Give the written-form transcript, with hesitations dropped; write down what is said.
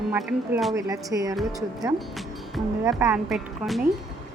Mutton pulao ఎలా చేయాలో చూద్దాం. ముందుగా ప్యాన్ పెట్టుకొని.